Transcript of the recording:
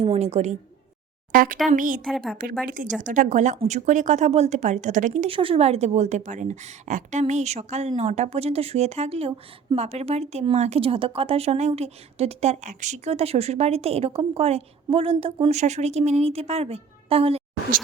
মনে করি। একটা মেয়ে তার বাপের বাড়িতে যতটা গলা উঁচু করে কথা বলতে পারে, ততটা কিন্তু শ্বশুর বাড়িতে বলতে পারে না। একটা মেয়ে সকাল 9টা পর্যন্ত শুয়ে থাকলেও বাপের বাড়িতে মাকে যত কথা শোনায় উঠে, যদি তার এক শিকেও তার শ্বশুর বাড়িতে এরকম করে, বলুন তো কোনো শাশুড়ি কি মেনে নিতে পারবে? তাহলে।